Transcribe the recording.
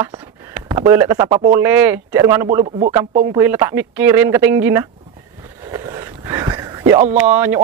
Abâlâ ka sapa polè? Cè' rèng anu bu' kampong bhâi la ta' mèkkèrè ka tèngghina. Ya Allah, nyo'on.